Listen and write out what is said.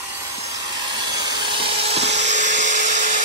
(no speech)